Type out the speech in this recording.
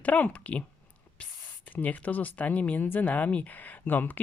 Trąbki. Psst, niech to zostanie między nami. Gąbki.